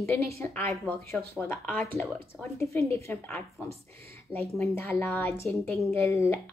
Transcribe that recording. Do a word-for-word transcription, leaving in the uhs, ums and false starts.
International art workshops for the art lovers on different different art forms like mandala, zentangle.